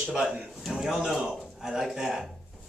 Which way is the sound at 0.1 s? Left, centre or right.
Centre.